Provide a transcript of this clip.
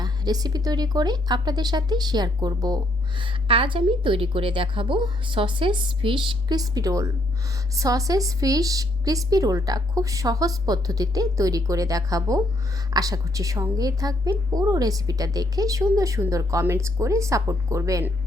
Recipe তৈরি করে আপনাদের সাথে শেয়ার করব। আজ আমি তৈরি করে দেখাবো sausage fish crispy roll. Sausage fish crispy রোলটা খুব সহজ পদ্ধতিতে তৈরি করে দেখাবো। আশা করছি সঙ্গেই থাকবেন, পুরো রেসিপিটা দেখে সুন্দর সুন্দর কমেন্টস করে সাপোর্ট করবেন।